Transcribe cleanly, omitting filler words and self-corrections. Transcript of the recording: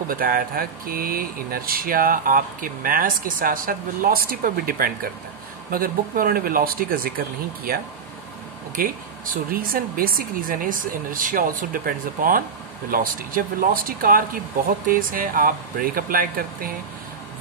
बताया था कि इनर्शिया आपके मास के साथ साथ वेलोसिटी पर भी डिपेंड करता है, मगर बुक में उन्होंने वेलोसिटी का जिक्र नहीं किया। Okay, so reason, basic reason is inertia also depends upon velocity. जब वेलोसिटी कार की बहुत तेज़ है, आप ब्रेक अप्लाई करते हैं।